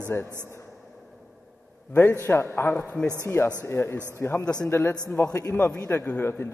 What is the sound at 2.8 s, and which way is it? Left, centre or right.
Speech, centre.